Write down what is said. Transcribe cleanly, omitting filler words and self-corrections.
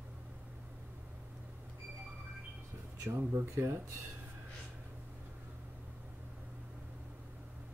So John Burkett.